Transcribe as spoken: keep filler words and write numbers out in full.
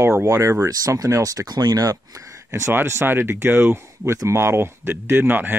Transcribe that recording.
Or whatever. It's something else to clean up. And so I decided to go with the model that did not have.